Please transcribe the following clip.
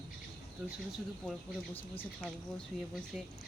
তো শুধু শুধু পড়ে পড়ে বসে বসে থাকবো, শুয়ে বসে।